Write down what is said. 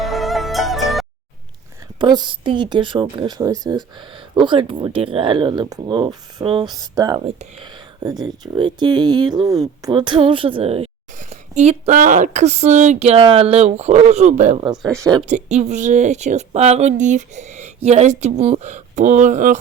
Простите, що прийшлося слухати, бо реально не було що вставити. І, ну, потому що це. І так, я не ухожу, ми возвращаємося, і вже через пару днів я зніму по.